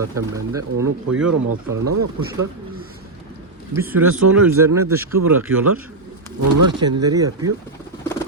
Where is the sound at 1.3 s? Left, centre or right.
Right.